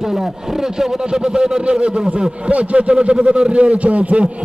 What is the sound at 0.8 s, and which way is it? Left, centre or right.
A man's voice, centre.